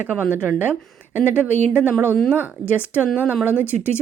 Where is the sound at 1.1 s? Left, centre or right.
Right.